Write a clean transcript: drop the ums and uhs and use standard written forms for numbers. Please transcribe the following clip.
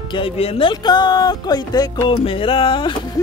Que ahí viene el coco y te comerá.